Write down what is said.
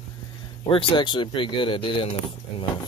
Works actually pretty good. I did it in my